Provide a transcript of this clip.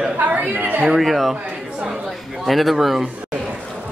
How are you today? Here we go. Into the room.